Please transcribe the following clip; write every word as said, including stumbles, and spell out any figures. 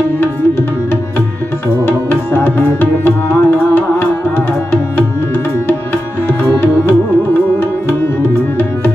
সংসারের মায়া কাটলে ওগো বন্ধু।